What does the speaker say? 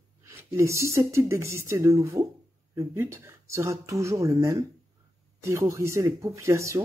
Il est susceptible d'exister de nouveau. Le but sera toujours le même, terroriser les populations.